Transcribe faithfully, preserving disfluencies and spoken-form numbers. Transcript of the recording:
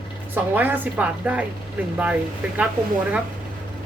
สองร้อยห้าสิบ บาทได้ หนึ่ง ใบ เป็นการ์ด promo นะครับ